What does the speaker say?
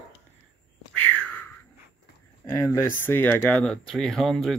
And let's see, I got a 300.